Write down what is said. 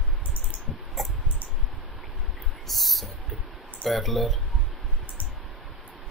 Set to parallel.